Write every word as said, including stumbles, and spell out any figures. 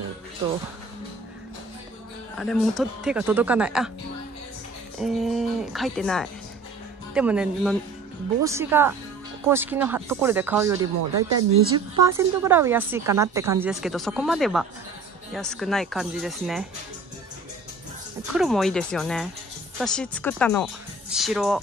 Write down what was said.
えっとあれもと手が届かない。あ、えー、書いてない。でもね、の帽子が公式のところで買うよりもだいたいにじゅっパーセントぐらいは安いかなって感じですけど、そこまでは安くない感じですね。黒もいいですよね。私作ったの白。